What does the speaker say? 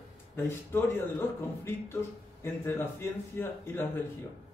La historia de los conflictos entre la ciencia y la religión.